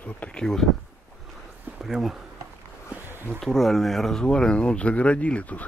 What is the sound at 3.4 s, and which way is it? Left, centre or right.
Speech, centre.